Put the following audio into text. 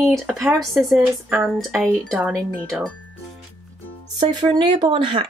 Need a pair of scissors and a darning needle. So for a newborn hat